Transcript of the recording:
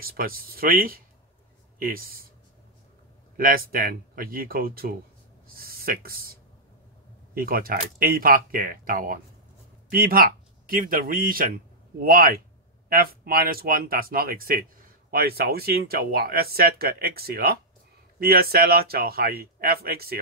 X plus 3 is less than or equal to 6。呢個就係 A part 嘅答案。B part， give the reason why f minus 1 does not exist。我哋首先就畫一 set 嘅 x 啦，呢一 set 啦就係 f(x。